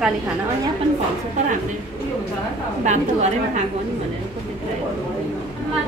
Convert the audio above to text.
नेपाली खाना यहाँ पनि पाउँछ, तर हामीले भात त घरैमा खाएको हो नि भनेर।